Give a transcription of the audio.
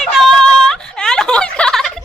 নমস্কার।